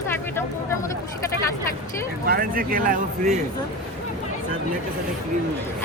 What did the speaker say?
থাকবে, এটা পুরোটার মধ্যে কুশি কাটার কাজ থাকছে। बारह से केला है, वो फ्री है, साथ में के साथ फ्री।